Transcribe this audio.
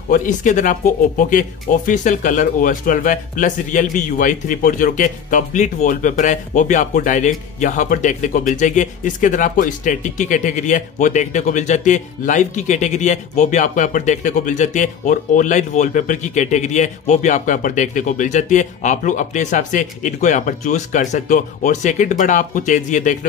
और इसके अंदर आपको ओप्पो के official colour OS 12 है plus Realme UI 3.0 के कंप्लीट वॉलपेपर है वो भी आपको डायरेक्ट यहाँ पर देखने को मिल जाएंगे। इसके अंदर आपको स्टैटिक की कैटेगरी है वो देखने को मिल जाती है, लाइव की कैटेगरी है वो भी आपको यहाँ पर देखने को मिल जाती है और ऑनलाइन वॉलपेपर की कैटेगरी है वो भी आपको यहाँ पर देखने को मिल जाती है। आप लोग अपने हिसाब से इनको यहाँ पर चूज कर सकते हो। और सेकंड बड़ा आपको चेंज ये देखने